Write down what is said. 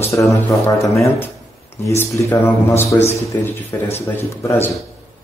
Mostrando aqui o apartamento e explicando algumas coisas que tem de diferença daqui pro Brasil.